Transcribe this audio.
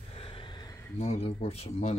No, they're worth some money.